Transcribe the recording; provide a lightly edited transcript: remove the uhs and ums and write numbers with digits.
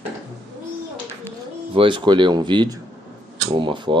Vou escolher um vídeo ou uma foto.